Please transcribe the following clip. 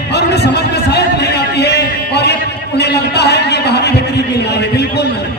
और उन्हें समझ में शायद नहीं आती है और ये उन्हें लगता है कि ये बाहरी भीतरी की लड़ाई है। बिल्कुल नहीं।